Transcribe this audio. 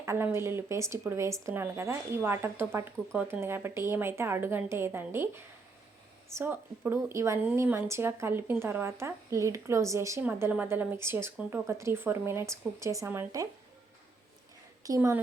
అల్లం వెల్లుల్లి పేస్ట్ ఇప్పుడు వేస్తున్నాను కదా, ఈ వాటర్తో పాటు కుక్ అవుతుంది కాబట్టి ఏమైతే అడుగంటే ఏదండి. సో ఇప్పుడు ఇవన్నీ మంచిగా కలిపిన తర్వాత లిడ్ క్లోజ్ చేసి మధ్యలో మధ్యలో మిక్స్ చేసుకుంటూ ఒక 3-4 మినిట్స్ కుక్ చేసామంటే కీమా.